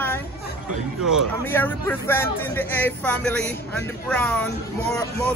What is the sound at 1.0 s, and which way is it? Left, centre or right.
A man's voice, centre.